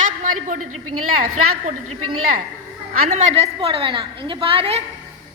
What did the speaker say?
மாதிரி போட்டுட்ருப்பீங்கள்ல, ஃப்ராக் போட்டுட்ருப்பீங்கள்ல, அந்த மாதிரி ட்ரெஸ் போட வேணாம். இங்கே பாரு.